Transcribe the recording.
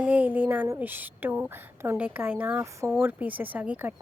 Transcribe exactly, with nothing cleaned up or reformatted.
ಇಲ್ಲಿ ನಾನು ಇಷ್ಟು ತೊಂಡೆಕಾಯಿನ ಫೋರ್ ಪೀಸಸ್ ಆಗಿ ಕಟ್.